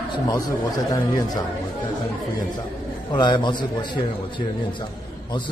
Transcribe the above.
是毛治国在担任院长，我在担任副院长。后来毛治国卸任，我接任院长。毛治。